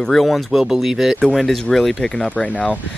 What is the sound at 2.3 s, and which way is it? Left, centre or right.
Speech, left.